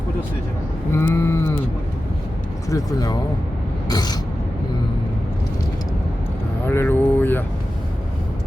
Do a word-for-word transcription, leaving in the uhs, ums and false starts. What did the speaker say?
꽂았어요, 제가. 음, 그랬군요. 음, 할렐루야.